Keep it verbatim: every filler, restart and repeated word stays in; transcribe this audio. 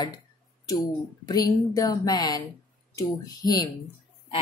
To bring the man to him.